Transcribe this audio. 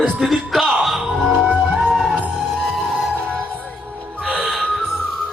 स्थिती का?